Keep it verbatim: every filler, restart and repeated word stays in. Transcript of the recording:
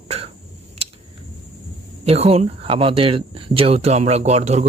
এখন আমাদের যেহেতু আমরা গড় দৈর্ঘ্য।